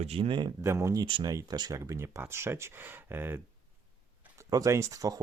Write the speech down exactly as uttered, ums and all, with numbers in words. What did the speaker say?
Rodziny demonicznej też jakby nie patrzeć. Rodzeństwo.